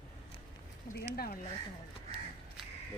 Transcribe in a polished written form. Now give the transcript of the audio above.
അധികം ഉണ്ടാവണല്ലോ പച്ചമുളക്.